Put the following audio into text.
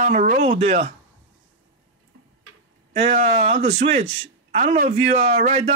Down the road there. Hey, Uncle Switch, I don't know if you right down.